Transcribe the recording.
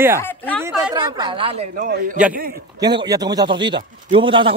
Hiciste trampa, dale, no. Ya te comiste la tortita. ¿Y vos por qué te vas a